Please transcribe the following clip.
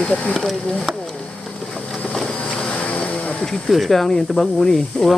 Tapi Kuala Lumpur. Apa cerita sekarang ni yang terbaru ni? Orang